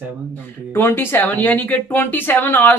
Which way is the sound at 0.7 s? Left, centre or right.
Left.